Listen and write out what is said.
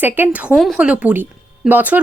Second home হলো পুরী। বছর।